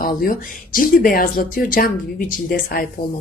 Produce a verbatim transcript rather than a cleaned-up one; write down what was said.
Sağlıyor. Cildi beyazlatıyor. Cam gibi bir cilde sahip olmamızı.